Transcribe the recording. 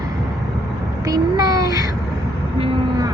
പിന്നെ.